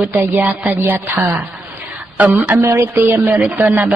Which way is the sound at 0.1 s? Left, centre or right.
Right.